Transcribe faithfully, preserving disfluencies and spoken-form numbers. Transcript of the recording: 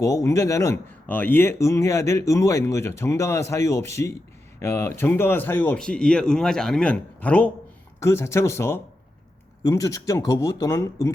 운전자는 어, 이에 응해야 될 의무가 있는 거죠. 정당한 사유 없이 어, 정당한 사유 없이 이에 응하지 않으면 바로 그 자체로서 음주 측정 거부 또는 음주